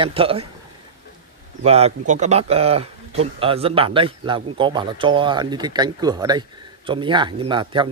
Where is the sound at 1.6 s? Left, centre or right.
Centre.